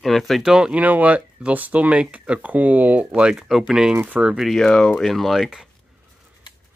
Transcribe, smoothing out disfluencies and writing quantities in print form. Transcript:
And if they don't, you know what? They'll still make a cool, like, opening for a video in, like,